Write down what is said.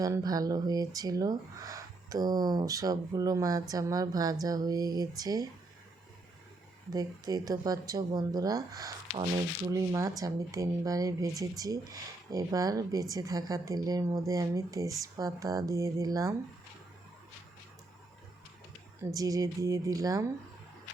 ভালো হয়েছিল। তো সবগুলো মাছ আমার ভাজা হয়ে গেছে, দেখতেই তো পাচ্ছ বন্ধুরা, অনেকগুলি মাছ আমি তিনবারে ভেজেছি। এবার বেঁচে থাকা তেলের মধ্যে আমি তেজপাতা দিয়ে দিলাম, জিরে দিয়ে দিলাম।